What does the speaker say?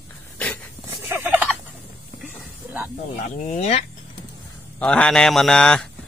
Lạnh lạnh ngắt. Rồi hai anh em mình.